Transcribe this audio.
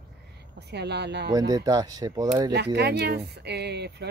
O sea, Buen detalle, podar el las epidendrum. Cañas.